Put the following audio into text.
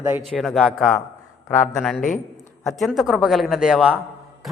దయచేయునుగాక. ప్రార్థన అండి. అత్యంత కృప కలిగిన దేవా,